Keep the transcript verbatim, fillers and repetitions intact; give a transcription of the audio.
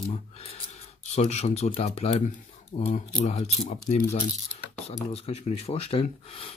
Sollte schon so da bleiben oder halt zum Abnehmen sein. Was anderes kann ich mir nicht vorstellen.